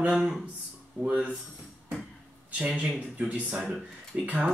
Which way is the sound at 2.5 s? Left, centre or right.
Right.